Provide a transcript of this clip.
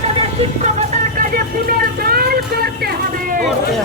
শিক্ষকতার কাজে পুনর্বহাল করতে হবে।